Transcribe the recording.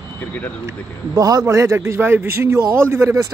Cricketer जरूर देखेगा। बहुत बढ़िया जगदीश भाई, wishing you all the very best.